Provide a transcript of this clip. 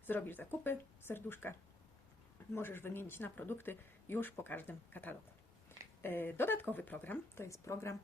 Zrobisz zakupy, serduszka możesz wymienić na produkty już po każdym katalogu. Dodatkowy program to jest program.